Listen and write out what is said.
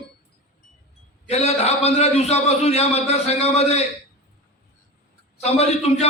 गेल्या 10-15 दिवसापासून या मतदारसंघामध्ये संभाजी तुमच्या.